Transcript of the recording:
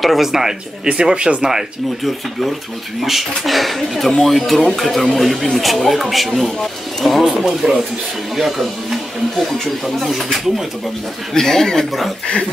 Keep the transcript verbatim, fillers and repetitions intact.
Вы знаете, если вообще знаете. Ну, Dirty Bird, вот видишь, это мой друг, это мой любимый человек вообще, ну, он просто мой брат и все. Я как бы, ну, там, похуй, что он там, может быть, думает обо мне, но он мой брат.